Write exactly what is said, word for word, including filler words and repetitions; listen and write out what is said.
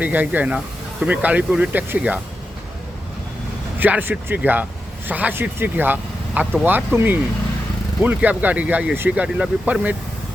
घ्यायची आहे ना, तुम्ही काळी पिवळी टॅक्सी घ्या, चार सीटची घ्या, सहा सीटची घ्या, अथवा तुम्ही फुल कॅब गाडी घ्या. ए सी गाडीला बी परमिट.